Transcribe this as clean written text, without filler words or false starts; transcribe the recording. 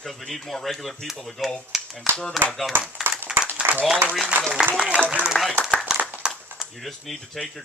Because we need more regular people to go and serve in our government. For all the reasons that were pointed out here tonight, you just need to take your